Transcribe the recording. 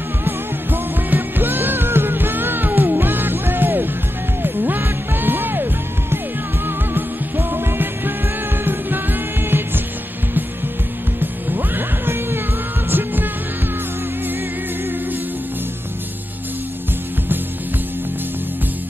For me through the night, rock me, rock me, for me through the night, rock me on tonight.